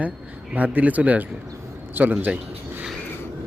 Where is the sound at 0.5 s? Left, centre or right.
Right.